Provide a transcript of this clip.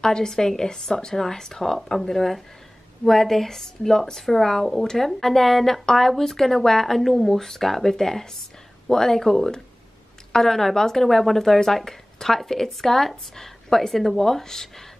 I just think it's such a nice top. I'm gonna wear this lots throughout autumn. And then I was gonna wear a normal skirt with this. What are they called? I don't know, but I was gonna wear one of those like tight fitted skirts, but it's in the wash.